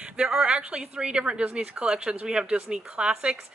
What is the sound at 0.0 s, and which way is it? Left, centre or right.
A woman's voice, centre.